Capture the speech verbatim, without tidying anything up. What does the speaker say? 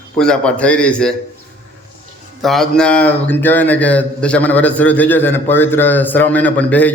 પૂજાપાઠ થઈ રહી છે. તો આજના એમ કહેવાય ને કે દશામાના વ્રત શરૂ થઈ ગયો છે અને પવિત્ર શ્રાવણ મહિનો પણ બેસી.